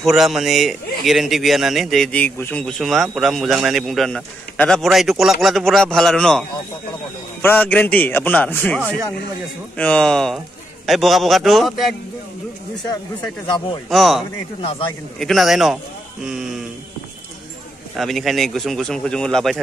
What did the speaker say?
পুৰা মানে গেৰেণ্টি गैया होननानै बिदि गुसुम गुसुमा पुरा मोजां होननानै बुंदों आरोना। दादा, পুৰা এইটো ক'লা ক'লাটো পুৰা ভাল আৰু ন? পুৰা গেৰেণ্টি আপোনাৰ। অঁ, এই বগা বগাটো? দুই চাইডে যাবই। এইটো নাযায় কিন্তু। এইটো নাযায় ন? बेनिखायनो गोसोम गोसोमखौ जोङो लाबाय।